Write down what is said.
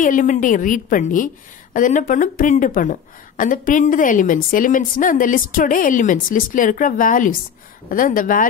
எலிமெண்ட்டையும் read பண்ணி அது என்ன பண்ணும்? பிரிண்ட் பண்ணும். அந்த பிரிண்ட் த எலிமெண்ட்ஸ், எலிமெண்ட்ஸ்னா அந்த லிஸ்டோட எலிமெண்ட்ஸ், லிஸ்ட்ல இருக்கிற வேல்யூஸ், அதான் அந்த.